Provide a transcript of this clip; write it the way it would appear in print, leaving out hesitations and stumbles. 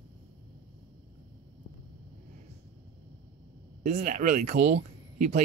Isn't that really cool? He plays.